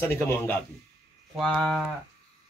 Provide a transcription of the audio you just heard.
Wasanii kama wangapi? Kwa.